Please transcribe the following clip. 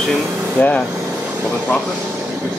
Yeah. For the profit.